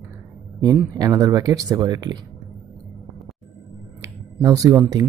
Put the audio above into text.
in another bracket separately. Now see one thing.